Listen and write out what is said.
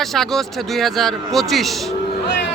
August 2025।